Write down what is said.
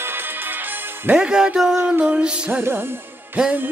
내가 더 널 사랑했.